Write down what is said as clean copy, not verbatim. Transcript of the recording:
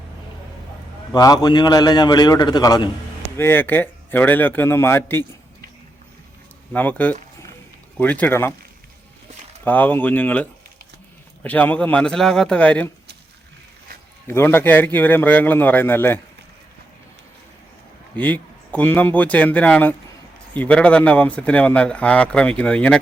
അപ്പോൾ ആ കുഞ്ഞുങ്ങളെല്ലാം ഞാൻ വെളിയിലോട്ടെടുത്ത് കളഞ്ഞു. ഇവയൊക്കെ എവിടെയെങ്കിലുമൊക്കെ ഒന്ന് മാറ്റി നമുക്ക് കുഴിച്ചിടണം. പാവം കുഞ്ഞുങ്ങൾ. പക്ഷെ നമുക്ക് മനസ്സിലാകാത്ത കാര്യം, ഇതുകൊണ്ടൊക്കെ ആയിരിക്കും ഇവരെ മൃഗങ്ങളെന്ന് പറയുന്നതല്ലേ. ഈ കുന്നം പൂച്ച എന്തിനാണ് ഇവരുടെ തന്നെ വംശത്തിനെ വന്നാൽ ആക്രമിക്കുന്നത്? ഇങ്ങനെ.